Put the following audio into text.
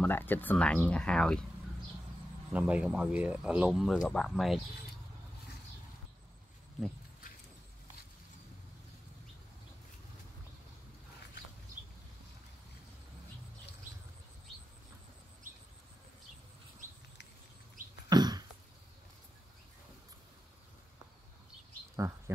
មកដាក់ចិត្តសំណាញ់ឲ្យហើយ ដើម្បីកុំឲ្យវាលំឬក៏បាក់មែកនេះ។